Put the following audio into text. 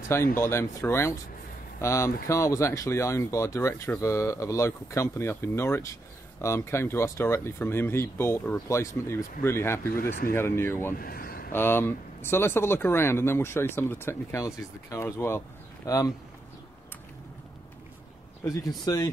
Maintained by them throughout. The car was actually owned by a director of a local company up in Norwich. Came to us directly from him. He bought a replacement. He was really happy with this and he had a new one. So let's have a look around and then we'll show you some of the technicalities of the car as well. As you can see,